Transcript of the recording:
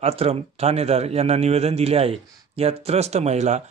आत्रम ठाणेदार यांना निवेदन दिले आहे. यात त्रस्त महिला.